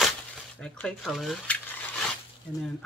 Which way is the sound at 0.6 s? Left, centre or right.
Centre.